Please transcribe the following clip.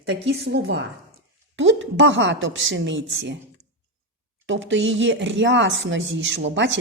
Такі слова. Тут багато пшениці, тобто її рясно зійшло. Бачите?